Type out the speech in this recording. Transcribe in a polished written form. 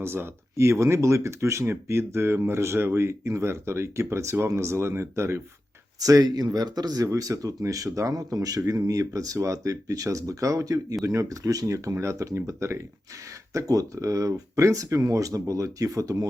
Назад. І вони були підключені під мережевий інвертор, який працював на зелений тариф. Цей інвертор з'явився тут нещодавно, тому що він вміє працювати під час блекаутів і до нього підключені акумуляторні батареї. Так от, в принципі, можна було ті фотомодулі.